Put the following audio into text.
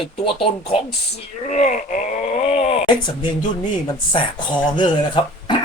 ตัวตนของเสือ เอ็กสำเนียงยุ่นนี่มันแสบคอเรื่องเลยนะครับ